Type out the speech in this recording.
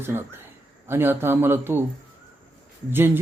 आहे आणि आता आम्हाला तो.